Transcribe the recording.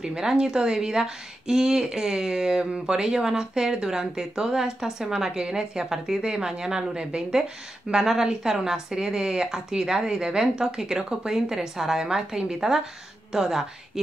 Primer añito de vida y por ello van a hacer durante toda esta semana que viene, es decir, a partir de mañana lunes 20, van a realizar una serie de actividades y de eventos que creo que os puede interesar. Además, está invitada todas. Y